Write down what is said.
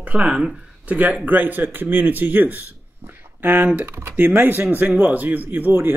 Plan to get greater community use. And the amazing thing was, you've already